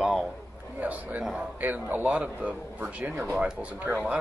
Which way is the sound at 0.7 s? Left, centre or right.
Centre.